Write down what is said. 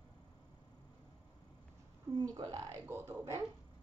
Nikolai Goldobin.